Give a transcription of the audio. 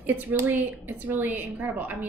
It's really incredible.